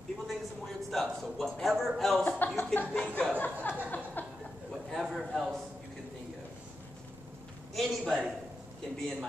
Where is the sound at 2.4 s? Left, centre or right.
Left.